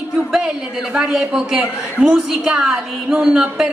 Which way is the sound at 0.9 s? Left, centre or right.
Centre.